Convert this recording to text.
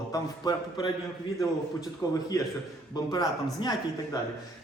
Там в попередньому відео в початкових є, що бампера там зняті і так далі.